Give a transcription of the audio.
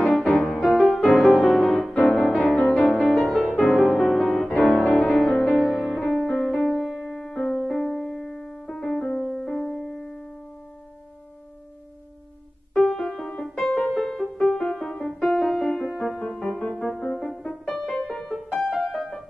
(no speech)